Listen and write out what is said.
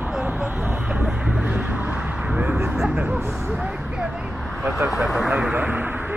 Falta el peatonal, ¿verdad?